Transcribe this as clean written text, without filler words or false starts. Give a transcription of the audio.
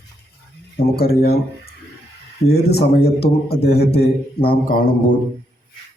നമുക്കറിയാം, ഏത് സമയത്തും അദ്ദേഹത്തെ നാം കാണുമ്പോൾ.